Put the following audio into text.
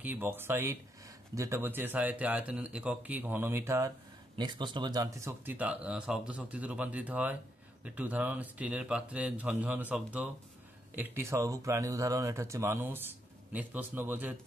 কি? বক্সাইট। যেটা বলছে এসআইতে আয়তন একক কি? ঘনমিটার। নেক্সট প্রশ্ন বলছে যান্ত্রিক শক্তি শব্দ শক্তিতে রূপান্তরিত হয়। একটি উদাহরণ স্টিলের পাত্রে ঝনঝন শব্দ। একটি সর্বভুক প্রাণীর উদাহরণ এটা হচ্ছে মানুষ। নেক্সট প্রশ্ন বলছে